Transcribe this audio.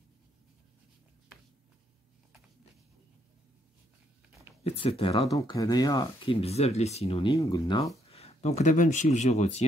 Et cetera. Donc هنايا كاين بزاف les synonymes قلنا. Donc دابا نمشيو ل je retiens.